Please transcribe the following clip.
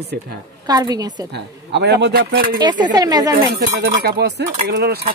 Set, হ্যাঁ, carving এর set. হ্যাঁ, আবার এর মধ্যে আপনার SS এর মেজারমেন্ট। মেজারমেন্ট কাপড় আছে, এগুলো হলো।